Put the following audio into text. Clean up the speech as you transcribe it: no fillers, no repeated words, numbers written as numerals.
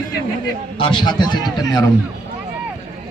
আর সাথে আছে দুটো ম্যারম।